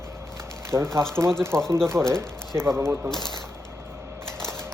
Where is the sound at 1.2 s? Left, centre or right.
Right.